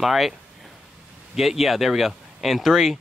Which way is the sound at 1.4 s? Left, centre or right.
Centre.